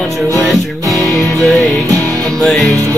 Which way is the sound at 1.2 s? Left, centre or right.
Centre.